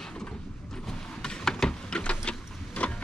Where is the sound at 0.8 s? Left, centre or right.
Centre.